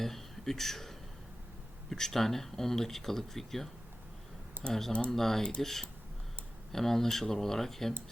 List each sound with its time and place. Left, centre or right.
0.0 s a sound: centre
1.9 s speech: centre
4.6 s speech: centre
5.1 s speech: centre